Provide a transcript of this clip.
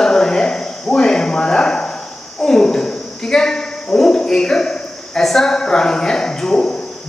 जानवर है वो है हमारा ऊंट। ठीक है, ऊंट एक ऐसा प्राणी है जो